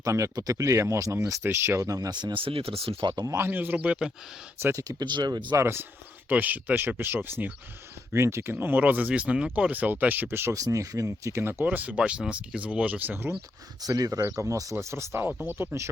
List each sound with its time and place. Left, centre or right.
0.0 s speech: right
1.5 s speech: right
2.7 s speech: right
3.0 s speech: right
3.3 s speech: right
4.6 s speech: right
5.0 s speech: right
5.5 s speech: right
10.5 s speech: right
11.6 s speech: centre
13.8 s speech: right
14.2 s speech: right